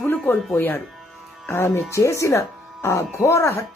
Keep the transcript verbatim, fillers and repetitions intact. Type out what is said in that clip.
కోల్పోయాడు. ఆమె చేసిన ఆ ఘోర హత్య.